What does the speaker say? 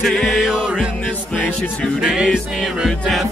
Day you're in this place, you're 2 days nearer death.